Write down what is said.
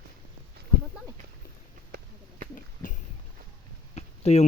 Apat na eh. Ito yung